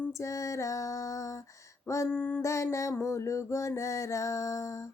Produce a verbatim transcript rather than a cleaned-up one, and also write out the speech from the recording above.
వందనములు గొనరా.